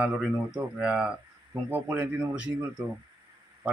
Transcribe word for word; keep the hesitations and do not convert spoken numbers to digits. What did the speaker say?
Rin to. Kaya itong couple entry numero five na to,